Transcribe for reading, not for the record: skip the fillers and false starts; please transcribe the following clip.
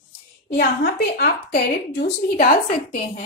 यहाँ पे आप कैरेट जूस भी डाल सकते हैं।